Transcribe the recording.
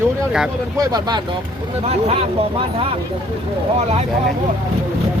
ครับ เป็นกล้วยบ้านๆดอก ม่านทางบ่ม่านทาง พอหลายพอโพด